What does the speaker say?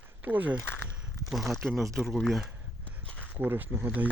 Тоже багато на здоров'я корисного дає.